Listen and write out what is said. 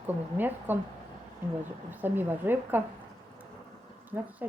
З м'яском, самі важивка. Як все.